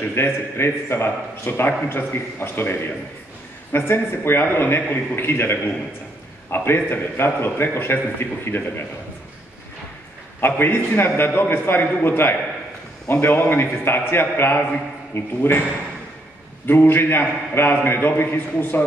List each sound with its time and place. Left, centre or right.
0.1 s a man's voice: left
10.4 s a man's voice: left
16.6 s a man's voice: left